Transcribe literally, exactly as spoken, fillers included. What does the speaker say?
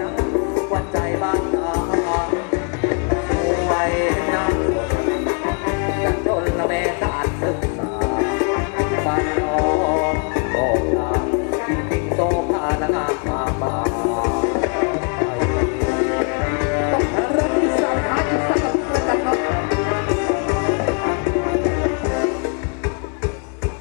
ขวัญใจบ้านนา สวยหน้าสด กันจนละแม่การศึกษา บ้านนอกบอกนาจริงๆโซภาละงามตาบา ต้องหารักอีสานหาอีสานแล้วกันเนาะ